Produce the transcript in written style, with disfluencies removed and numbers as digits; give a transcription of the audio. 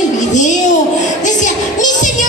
El video decía, mi señor.